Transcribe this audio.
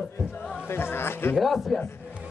Y gracias.